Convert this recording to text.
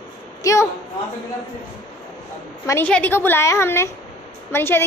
क्यों? मनीषा दी को बुलाया हमने, मनीषा दी।